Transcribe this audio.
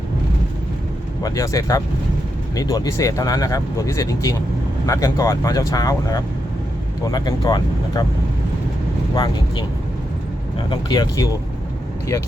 วันเดียวเสร็จครับ นี่ด่วนพิเศษเท่านั้นนะครับด่วนพิเศษจริง ๆ นัดกันก่อนตอนเช้าๆนะครับ โทรนัดกันก่อนนะครับ ว่างจริงๆนะต้องเคลียร์คิว เคลียร์